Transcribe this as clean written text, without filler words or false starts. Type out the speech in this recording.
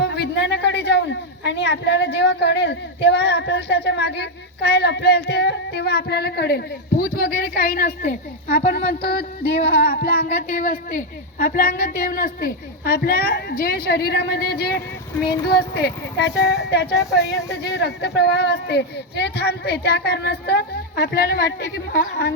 विज्ञानाकडे जाऊन आणि आपल्याला जेव्हा कळेल तेव्हा आपल्याला त्याच्या मागे काय लपलेल ते तेव्हा आपल्याला कळेल. भूत वगैरे काही नसते. आपण म्हणतो देव, आपल्या अंगात देव असते. आपल्या अंगात देव नसते. आपल्या जे शरीरामध्ये जे मेंदू असते, त्याच्यापर्यंत जे रक्तप्रवाह असते ते थांबते. त्या कारणास्तव आपल्याला वाटते की.